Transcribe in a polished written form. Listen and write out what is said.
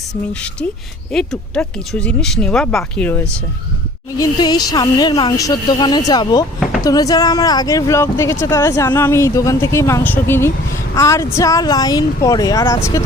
মিষ্টি, এই টুকটাক কিছু জিনিস নেওয়া বাকি রয়েছে। আমি কিন্তু এই সামনের মাংসর দোকানে যাব। তোমরা যারা আমার আগের ব্লগ দেখেছো তারা জানো আমি এই দোকান থেকেই মাংস কিনি। আর যা লাইন পড়ে, আর আজকে তো।